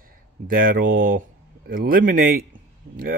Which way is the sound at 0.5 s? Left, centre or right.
Right.